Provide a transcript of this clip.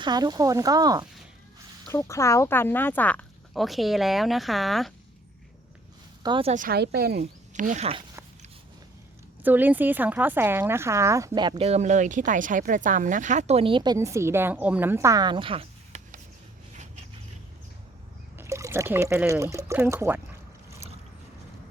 คะทุกคนก็ คลุกเคล้ากันน่าจะโอเคแล้วนะคะ ก็จะใช้เป็นนี่ค่ะ จุลินทรีย์สังเคราะห์แสงนะคะ แบบเดิมเลยที่ต่ายใช้ประจำนะคะ ตัวนี้เป็นสีแดงอมน้ำตาลค่ะ จะเทไปเลยครึ่งขวด